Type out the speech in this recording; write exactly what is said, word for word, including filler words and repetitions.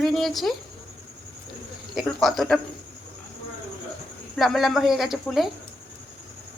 নিয়েছি। দেখুন কতটা লম্বা লম্বা হয়ে গেছে ফুলে।